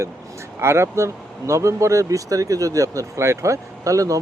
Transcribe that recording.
আর আপনার নভেম্বরের 20 তারিখে যদি আপনার ফ্লাইট হয়, তাহলে।